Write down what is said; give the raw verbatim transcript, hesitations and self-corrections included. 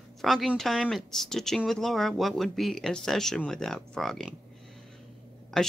Frogging time at Stitching with Laura. What would be a session without frogging? I